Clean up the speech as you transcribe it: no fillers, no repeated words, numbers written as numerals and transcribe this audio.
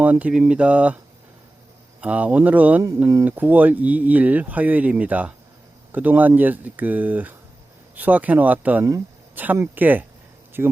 TV입니다. 오늘은 9월 2일 화요일입니다. 그동안 이제 수확해 놓았던 참깨 지금.